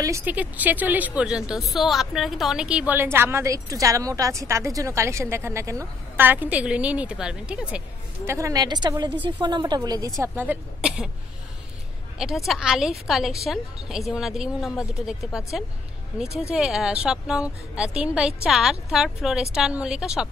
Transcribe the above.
40 থেকে 46 পর্যন্ত। সো আপনারা কিন্তু অনেকেই বলেন যে আমাদের একটু যারা মোটা আছে তাদের জন্য কালেকশন দেখান না কেন, তারা কিন্তু এগুলো নিয়ে নিতে পারবেন, ঠিক আছে? তখন আমি অ্যাড্রেসটা বলে দিচ্ছি, ফোন নাম্বারটা বলে দিচ্ছি আপনাদের। এটা হচ্ছে আলিফ কালেকশন, এই যে ওনাদের ইমো নাম্বার দুটো দেখতে পাচ্ছেন। নিচে হচ্ছে শপ নং 3/4, third floor, eastern Mallika, shop.